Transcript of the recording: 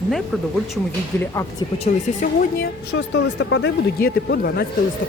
Непродовольчому відділі. Акції почалися сьогодні, 6 листопада, і будуть діяти по 12 листопада.